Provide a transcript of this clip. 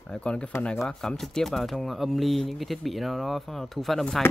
Đấy, còn cái phần này các bác cắm trực tiếp vào trong âm ly, những cái thiết bị nó thu phát âm thanh.